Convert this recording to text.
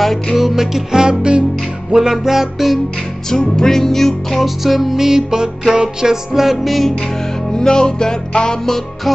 I will make it happen when I'm rapping to bring you close to me. But girl, just let me know that I'm a